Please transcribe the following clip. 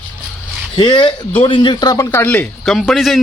हे दोन इंजेक्टर आपण काढले कंपनीचे.